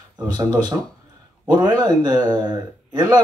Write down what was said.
ஒரு சந்தோஷம். ஒருவேளை இந்த எல்லா